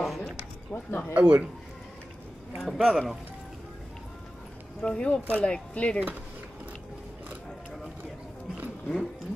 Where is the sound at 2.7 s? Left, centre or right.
Centre.